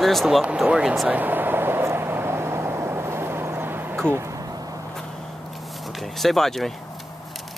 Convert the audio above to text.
There's the Welcome to Oregon sign. Cool. Okay, say bye, Jimmy.